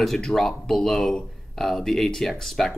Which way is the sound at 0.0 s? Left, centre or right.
Centre.